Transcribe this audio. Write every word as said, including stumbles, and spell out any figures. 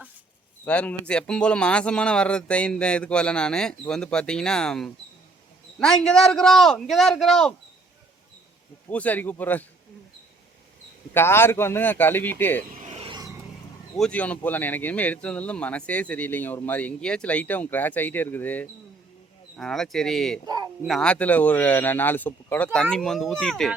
பாருங்க ஃப்ரெண்ட்ஸ், எப்பவும் போல் மாசமான வர்றது இந்த இதுக்கு வரல நான். இப்போ வந்து பார்த்தீங்கன்னா நான் இங்கே தான் இருக்கிறோம், இங்கே தான் இருக்கிறோம். பூசாரி கூப்பிட்றாரு. காருக்கு வந்துங்க கழுவிட்டு பூஜை ஒன்று போடலான்னு. எனக்கு இனிமேல் எடுத்து வந்ததுலேருந்து மனசே சரியில்லைங்க. ஒரு மாதிரி எங்கேயாச்சும் லைட்டாக அவங்க கிராச் ஆகிட்டே இருக்குது. அதனால் சரி இன்னும் ஆற்றுல ஒரு நா- நாலு சொப்பு கூட தண்ணி வந்து ஊற்றிட்டு.